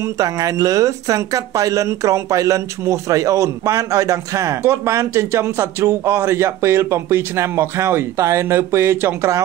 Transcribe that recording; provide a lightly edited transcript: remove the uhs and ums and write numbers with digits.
តាង៉ែនលើ សង្កាត់ប៉ៃលិន ក្រុងប៉ៃលិន ឈ្មោះស្រីអូន បានឲ្យដឹងថា គាត់បានចិញ្ចឹមសត្វជ្រូកអស់រយៈពេល7ឆ្នាំមកហើយ តែនៅពេលចុងក្រោ